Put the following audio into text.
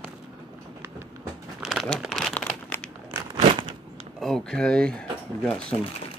Okay, we got some.